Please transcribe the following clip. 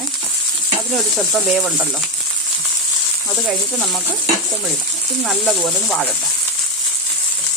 അതിനൊരു സ്വല്പം വേവുണ്ടല്ലോ, അത് കഴിഞ്ഞിട്ട് നമുക്ക് കുമിളിടാം. ഇത് നല്ലതുപോലെ ഒന്ന് വാഴട്ടെ.